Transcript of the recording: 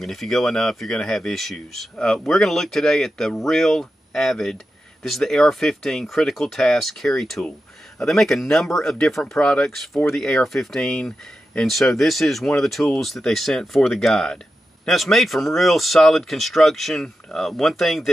And if you go enough, you're going to have issues. We're going to look today at the RealAvid. This is the AR-15 Critical Task Carry Tool. They make a number of different products for the AR-15, and so this is one of the tools that they sent for the guide. Now, it's made from real solid construction. One thing that